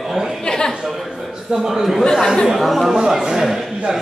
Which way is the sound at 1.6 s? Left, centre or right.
Centre.